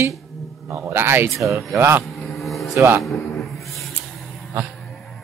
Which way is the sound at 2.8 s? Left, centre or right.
Right.